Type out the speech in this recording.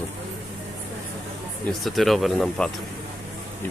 Niestety rower nam padł. I